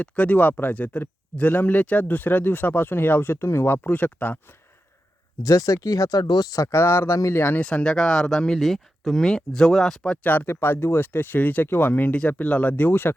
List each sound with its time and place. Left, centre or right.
0.0 s speech: left
5.4 s speech: left
7.6 s speech: centre
10.2 s speech: left